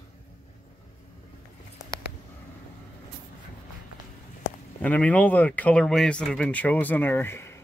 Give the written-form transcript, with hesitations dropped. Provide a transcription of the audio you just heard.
And I mean, all the colorways that have been chosen are